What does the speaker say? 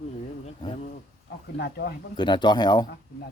เอาขึ้นหน้าจอให้เบิ่ง คือหน้าจอให้เอา เอาขึ้นหน้า